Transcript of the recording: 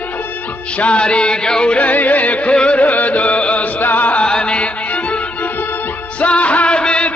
شاری گەورەی کوردستانی. صاحب.